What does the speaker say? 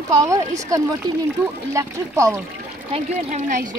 Power is converted into electric power. Thank you and have a nice day.